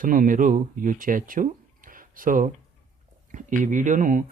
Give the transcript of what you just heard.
మీరు యూజ్ చేయొచ్చు. సో ఈ వీడియోను.